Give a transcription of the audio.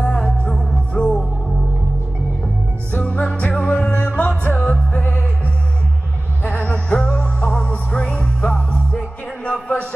Bathroom floor, zoom into a limo face, and a girl on the screen pops taking off her.